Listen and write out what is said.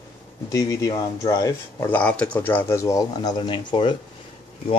DVD-ROM drive, or the optical drive as well, another name for it. You